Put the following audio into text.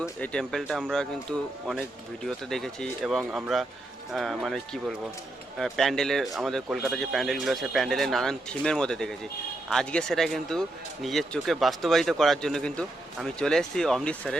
এই টেম্পলটা আমরা কিন্তু অনেক ভিডিওতে দেখেছি এবং আমরা মানে কি বলবো, প্যান্ডেলের, আমাদের কলকাতার যে প্যান্ডেলগুলো আছে প্যান্ডেলের নানান থিমের মধ্যে দেখেছি। আজকে সেটা কিন্তু নিজের চোখে বাস্তবায়িত করার জন্য কিন্তু আমি চলে এসেছি অমৃতসরে।